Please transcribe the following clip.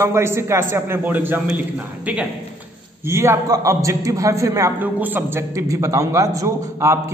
बताऊंगा इसे कैसे अपने बोर्ड एग्जाम में लिखना है, ठीक है। ये आपका ऑब्जेक्टिव है, फिर मैं आप लोगों को सब्जेक्टिव भी बताऊंगा जो आपके।